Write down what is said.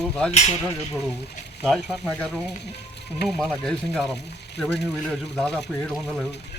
ఇప్పుడు రాజేశ్వర నగరం మన గైసింగారం రెవెన్యూ విలేజ్ దాదాపు 700